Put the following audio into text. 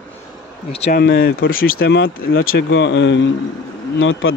Chciałem poruszyć temat, dlaczego no,